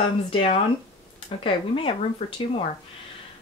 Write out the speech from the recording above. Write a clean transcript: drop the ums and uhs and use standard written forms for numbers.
Thumbs down. Okay, we may have room for two more.